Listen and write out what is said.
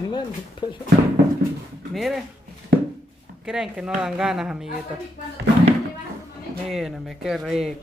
Menos, pero miren, creen que no dan ganas, amiguitos. Mírenme, qué rico.